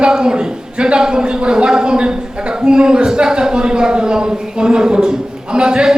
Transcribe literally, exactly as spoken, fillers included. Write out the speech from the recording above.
Committee, central committee করে word কমিটির একটা পূর্ণ স্ট্রাকচার তৈরি করার জন্য আমি অনুরোধ করছি। আমরা যে।